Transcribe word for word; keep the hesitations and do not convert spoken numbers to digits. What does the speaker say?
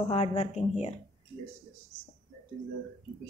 Hard working here. Yes, yes. That is the keeping.